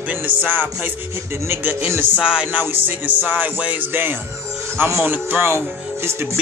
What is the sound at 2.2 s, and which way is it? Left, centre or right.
Music, centre.